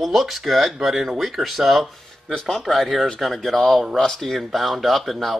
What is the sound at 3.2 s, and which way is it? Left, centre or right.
Speech, centre.